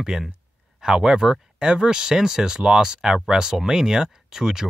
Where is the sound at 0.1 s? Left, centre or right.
Centre.